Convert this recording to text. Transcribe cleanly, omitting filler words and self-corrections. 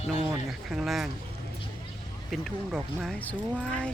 โน่นค่ะข้างล่าง เป็นทุ่งดอกไม้สวย